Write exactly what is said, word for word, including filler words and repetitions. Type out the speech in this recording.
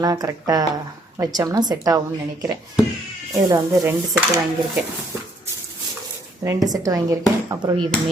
கரெக்டாக வச்சோம்னா செட் ஆகும்னு நினைக்கிறேன். இதில் வந்து ரெண்டு செட்டு வாங்கியிருக்கேன், ரெண்டு செட்டு வாங்கியிருக்கேன். அப்புறம் இது.